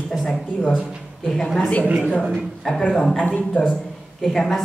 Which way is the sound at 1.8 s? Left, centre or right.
Right.